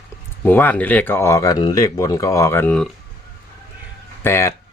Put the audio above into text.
หมู่บ้านนี่เลขก็ออกกันเลขบนก็ออกกัน8